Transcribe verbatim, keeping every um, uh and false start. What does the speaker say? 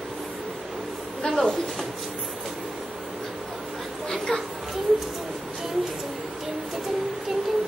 Go.